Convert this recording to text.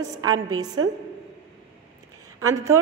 And basil. And the third